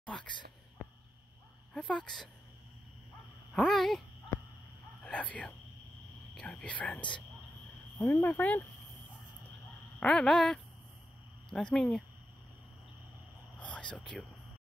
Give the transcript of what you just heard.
Fox. Hi, Fox. Hi. I love you. Can we be friends? Want to be my friend? All right, bye. Nice meeting you. Oh, he's so cute.